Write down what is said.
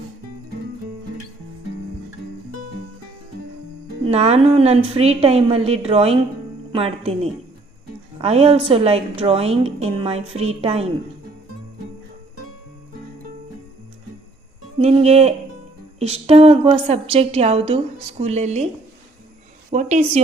ನಾನು ನನ್ನ ಫ್ರೀ ಟೈಮಲ್ಲಿ ಡ್ರಾಯಿಂಗ್ ಮಾಡ್ತೀನಿ. I also like drawing in my free time. ನಿನಗೆ ಇಷ್ಟವಾಗುವ ಸಬ್ಜೆಕ್ಟ್ ಯಾವುದು ಸ್ಕೂಲಲ್ಲಿ? What is